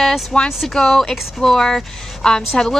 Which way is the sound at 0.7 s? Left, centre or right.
Centre.